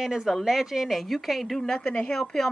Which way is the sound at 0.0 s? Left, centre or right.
Centre.